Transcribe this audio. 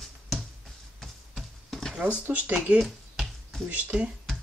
Просто ще ги, вижте,